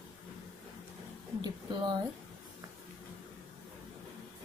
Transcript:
Deploy.